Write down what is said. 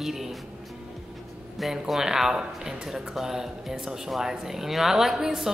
Eating than going out into the club and socializing. And you know, I like being